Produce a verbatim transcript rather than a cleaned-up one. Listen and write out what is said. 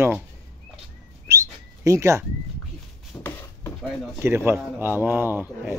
No. Inca. Bueno, quiere jugar. Vamos.